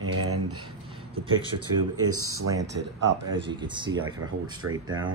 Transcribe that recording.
And the picture tube is slanted up, as you can see. I can hold straight down.